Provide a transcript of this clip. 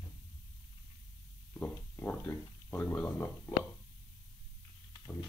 No, working. Oliko jotain nappulaa?